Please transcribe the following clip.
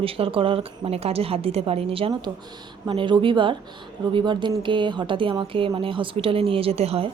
পরিষ্কার করার মানে কাজে হাত দিতে পারিনি, জানো তো। মানে রবিবার দিনকে হঠাৎই আমাকে মানে হসপিটালে নিয়ে যেতে হয়।